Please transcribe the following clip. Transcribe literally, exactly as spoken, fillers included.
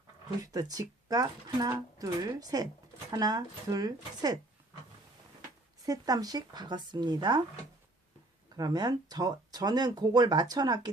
구십 도 직각 하나 둘 셋, 하나 둘 셋, 세 땀씩 박았습니다. 그러면 저, 저는 그걸 맞춰놨기